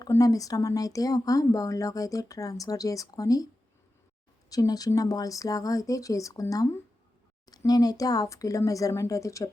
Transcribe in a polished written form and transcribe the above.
మిశ్రమాన్ని అయితే ఒక బౌల్లోకి అయితే ట్రాన్స్ఫర్ చేసుకొని చిన్న చిన్న బాల్స్ లాగా అయితే చేసుకుందాం. నేనైతే half kilo measurement అయితే.